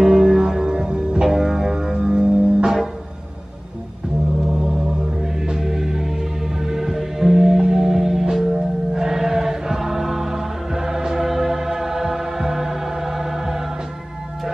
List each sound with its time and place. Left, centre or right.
0.0 s music: centre
4.5 s music: centre